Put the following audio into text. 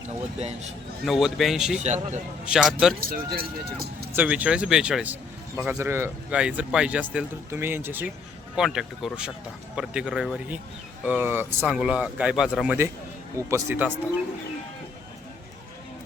9082. 9082. 76. 76. 44 42. 44 42. बघा, जर गाई जर पाहिजे असतील तर तुम्ही यांच्याशी कॉन्टॅक्ट करू शकता. प्रत्येक रविवारी ही सांगोला गाय बाजारामध्ये उपस्थित असतात.